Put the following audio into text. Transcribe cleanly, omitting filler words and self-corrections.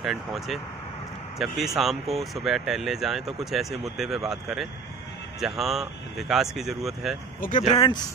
Stand पहुँचे। जब भी शाम को सुबह टहलने जाएं तो कुछ ऐसे मुद्दे पे बात करें जहां विकास की ज़रूरत है। Okay friends.